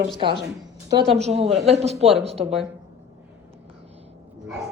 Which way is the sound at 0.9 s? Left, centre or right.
Right.